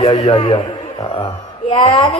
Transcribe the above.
Iya. Heeh. Ya, ini.